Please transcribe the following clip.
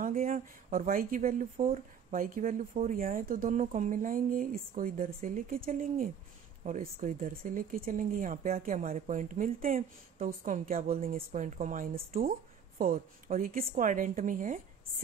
आ गया और y की वैल्यू 4, y की वैल्यू 4 यहाँ है, तो दोनों को हम मिलाएंगे, इसको इधर से लेके चलेंगे और इसको इधर से लेके चलेंगे, यहाँ पे आके हमारे पॉइंट मिलते हैं, तो उसको हम क्या बोल देंगे, इस पॉइंट को -2 4। और ये किस क्वाड्रेंट में है?